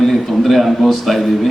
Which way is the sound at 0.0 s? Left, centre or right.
Centre.